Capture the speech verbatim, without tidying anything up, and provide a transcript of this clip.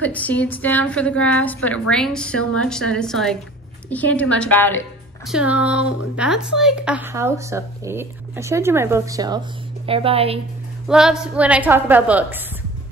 Put seeds down for the grass, but it rains so much that it's like, you can't do much about it. So that's like a house update. I showed you my bookshelf. Everybody loves when I talk about books.